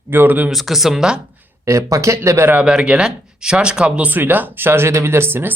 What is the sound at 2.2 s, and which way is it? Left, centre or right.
Speech, right.